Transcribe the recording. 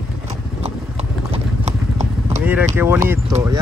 Mire qué bonito. Ya.